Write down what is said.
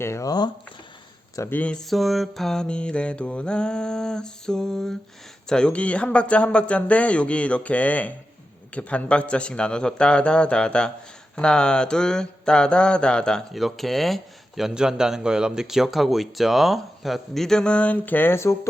자, 미, 솔, 파, 미, 레, 도, 라, 솔. 자, 여기 한 박자 한 박자인데 여기 이렇게 반 박자씩 나눠서 따다다다 하나 둘 따다다다 이렇게 연주한다는 거 여러분들 기억하고 있죠? 자, 리듬은 계속.